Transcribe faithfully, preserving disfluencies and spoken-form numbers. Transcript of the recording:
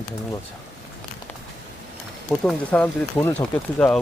되는 거죠. 보통 이제 사람들이 돈을 적게 투자하고.